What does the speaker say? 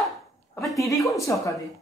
अबे तेरी कौन सी औकात है?